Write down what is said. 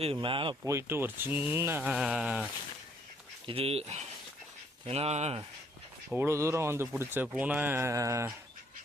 மேலே போயிட்டு ஒரு சின்ன இது, ஏன்னா அவ்வளோ தூரம் வந்து பிடிச்ச பூனை.